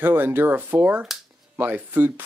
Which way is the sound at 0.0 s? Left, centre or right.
Right.